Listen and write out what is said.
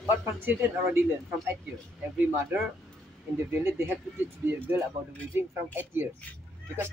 But from children already learn from 8 years. Every mother in the village, they have to teach their girl about the weaving from 8 years. Because